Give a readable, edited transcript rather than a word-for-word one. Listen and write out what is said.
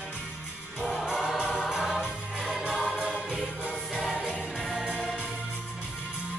And all the people said amen.